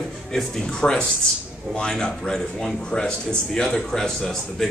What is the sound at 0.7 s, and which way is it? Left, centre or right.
A man's voice, centre.